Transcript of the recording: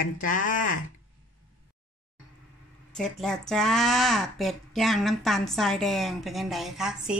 กันจ้า เสร็จแล้วจ้า เป็ดย่างน้ำตาลทรายแดงเป็นจั่งใดคะ สี